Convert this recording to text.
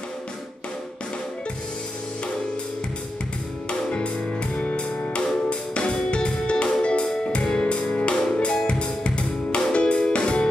(no speech)